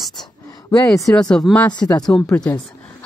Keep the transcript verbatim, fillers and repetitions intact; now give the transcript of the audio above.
Where a series of mass sit-at-home protests.